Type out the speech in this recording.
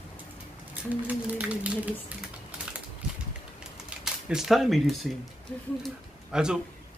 It's Thai medicine. Also.